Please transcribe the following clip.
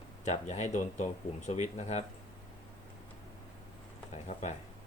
จับอย่าให้โดนตัวปุ่มสวิตช์นะครับ ใส่เข้าไป